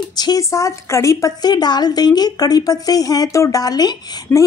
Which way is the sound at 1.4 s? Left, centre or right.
Left.